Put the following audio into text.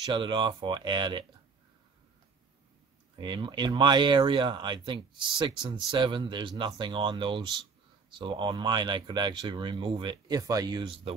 Shut it off or add it. In my area, I think 6 and 7, there's nothing on those. So on mine, I could actually remove it if I used the